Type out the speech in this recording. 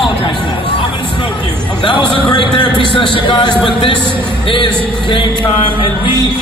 Apologize for that. I'm gonna smoke you. That was a great therapy session, guys, but this is game time, and we